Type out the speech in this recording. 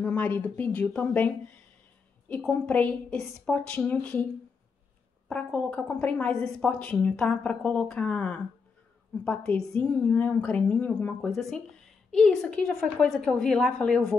Meu marido pediu também e comprei esse potinho aqui pra colocar, eu comprei mais esse potinho, tá? Pra colocar um patezinho, né? Um creminho, alguma coisa assim. E isso aqui já foi coisa que eu vi lá, falei, eu vou.